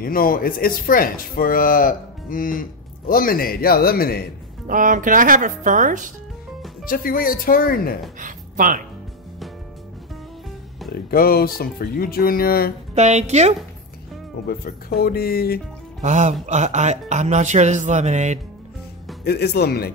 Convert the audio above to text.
You know, it's French for lemonade. Yeah, lemonade. Can I have it first? Jeffy, wait your turn. Fine. There you go. Some for you, Junior. Thank you. A little bit for Cody. I'm not sure this is lemonade. It's lemonade.